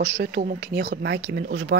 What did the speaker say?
بشرته ممكن ياخد معاكي من أسبوع.